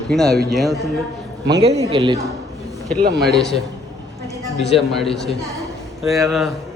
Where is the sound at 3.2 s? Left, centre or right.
Centre.